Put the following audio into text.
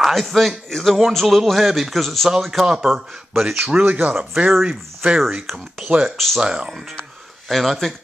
I think the horn's a little heavy because it's solid copper, but it's really got a very, very complex sound. And I think